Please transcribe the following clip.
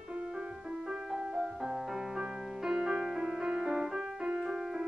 (no speech)